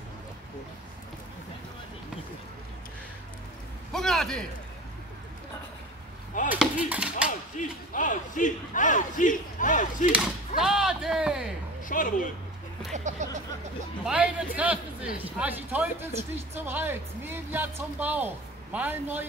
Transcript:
Hunger! Archi, Archi, Archi, Archi, Archi. Stade! Schade wohl. Beide treffen sich. Architeutes sticht zum Hals, Mevia zum Bauch. Mal neue.